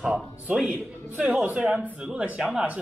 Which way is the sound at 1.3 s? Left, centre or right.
Right.